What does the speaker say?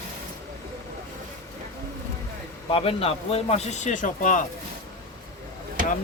পাবেন না আপু, এই মাসের শেষ অফার।